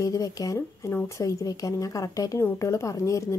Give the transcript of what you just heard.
ചെയ്ത് വെക്കാനും നോട്ട്സ് എഴുതി വെക്കാനും. ഞാൻ കറക്റ്റായിട്ട് നോട്ടുകൾ പറഞ്ഞു തരുന്നുണ്ട്.